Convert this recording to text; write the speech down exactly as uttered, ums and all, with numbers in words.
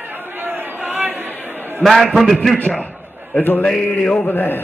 Man from the future. There's a lady over there.